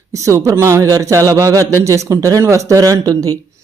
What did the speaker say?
Super మామయ్య గారు చాలా బాగా అర్థం చేసుకుంటారని వస్తారు అంటుంది.